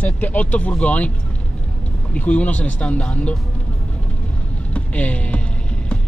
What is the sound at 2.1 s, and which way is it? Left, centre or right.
Speech, left.